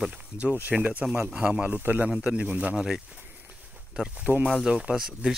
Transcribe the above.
जो शेंड्याचा माल हा माल उतरल्यानंतर निघून जाणार आहे, तर तो माल जवळपास 150.